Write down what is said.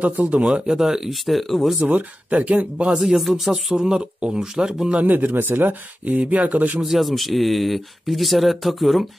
Atıldı mı ya da işte ıvır zıvır derken bazı yazılımsal sorunlar olmuşlar. Bunlar nedir mesela? Bir arkadaşımız yazmış, bilgisayara takıyorum.